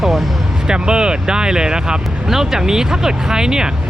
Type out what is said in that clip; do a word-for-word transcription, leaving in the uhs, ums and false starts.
โซน Scrambler ได้เลยนะครับ นอกจากนี้ถ้าเกิดใครเนี่ย